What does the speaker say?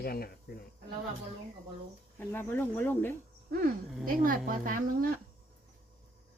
ญานาคพี่น้อง เราว่าบ่ลงกับบ่ลง มันว่าบ่ลงบ่ลงเด้ เด็กน้อยป.3นึงเนาะ